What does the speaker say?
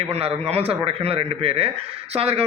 பண்ணார். கமல் சார் ப்ரொடக்ஷனில் ரெண்டு பேர். ஸோ அதற்கு.